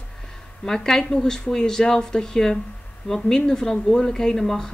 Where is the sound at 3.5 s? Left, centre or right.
Centre.